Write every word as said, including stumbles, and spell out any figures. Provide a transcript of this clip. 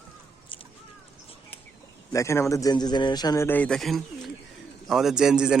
দেখেন আমাদের জেনজি জেনারেশনের, এই দেখেন আমাদের জেনজি।